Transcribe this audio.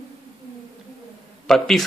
Подписывайтесь.